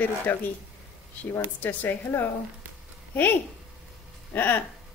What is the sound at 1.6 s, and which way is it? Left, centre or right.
Speech, left.